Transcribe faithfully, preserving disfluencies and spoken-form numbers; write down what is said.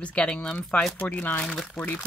Was getting them five forty-nine with forty percent.